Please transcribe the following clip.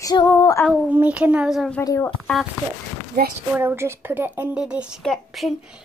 So I'll make another video after this, or I'll just put it in the description.